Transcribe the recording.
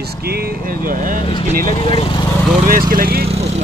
इसकी जो है इसकी नहीं लगी गाड़ी, रोडवेज की लगी उसमें।